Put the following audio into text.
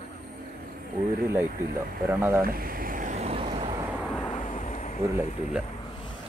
ഒരു ലൈറ്റും ഇല്ല. ഒരെണ്ണം അതാണ്, ഒരു ലൈറ്റും ഇല്ല.